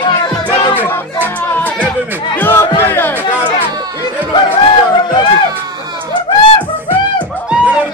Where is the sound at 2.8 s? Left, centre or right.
Left.